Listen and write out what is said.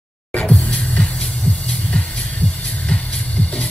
(no speech)